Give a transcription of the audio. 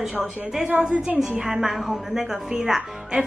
球鞋，这双是近期还蛮红的那个 Fila。